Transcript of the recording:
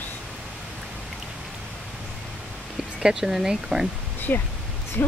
Keeps catching an acorn. Yeah.